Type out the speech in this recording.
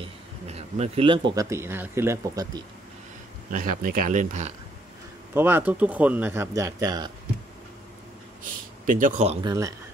นะครับมันคือเรื่องปกตินะคือเรื่องปกติ นะครับในการเล่นพระ เพราะว่าทุกๆคนนะครับอยากจะ เป็นเจ้าของนั่นแหละ